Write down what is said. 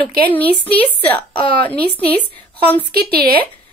লোকে নিজ নিজ সংস্কৃতিৰে।